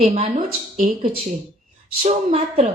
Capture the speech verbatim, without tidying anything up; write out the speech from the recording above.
તેમાંનું જ એક છે. શું માત્ર